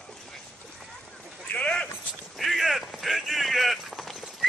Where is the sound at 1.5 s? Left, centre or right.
Left.